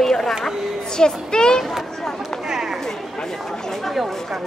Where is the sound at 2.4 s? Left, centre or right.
Centre.